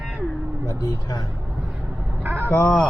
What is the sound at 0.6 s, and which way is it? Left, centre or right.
Speech, left.